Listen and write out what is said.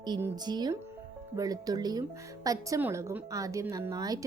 ഇഞ്ചിയും വെളുത്തുള്ളിയും പച്ചമുളകും ആദ്യം നന്നായിട്ട്